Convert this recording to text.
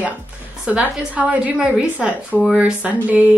Yeah, so that is how I do my reset for Sunday.